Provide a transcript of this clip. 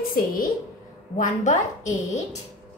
Say 1 bar 8.